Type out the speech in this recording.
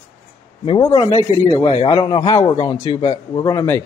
I mean, we're going to make it either way. I don't know how we're going to, but we're going to make